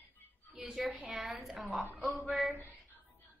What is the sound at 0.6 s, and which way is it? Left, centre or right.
A woman's voice, centre.